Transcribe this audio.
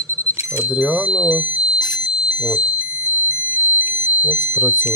Адріано. От. От спрацював.